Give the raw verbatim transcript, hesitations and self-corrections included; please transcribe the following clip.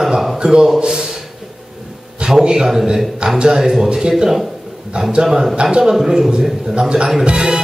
그거 다옥이 가는데 남자에서 어떻게 했더라? 남자만 남자만 눌러줘 보세요. 일단 남자 아니면 남자.